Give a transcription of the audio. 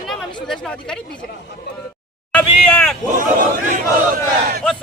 নাম আমি সুদেষ্ণা অধিকারী, বিজেপি। দাবি এক।